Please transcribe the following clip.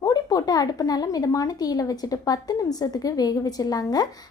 மூடி போட்டு அடுப்பு நல்லா மிதமான தீயில வச்சுட்டு 10 நிமிஷத்துக்கு வேக வச்சிடலாங்க.